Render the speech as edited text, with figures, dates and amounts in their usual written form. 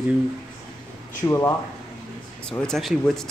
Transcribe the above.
Do chew a lot. So it's actually with